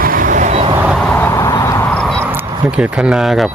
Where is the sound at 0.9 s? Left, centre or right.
Centre.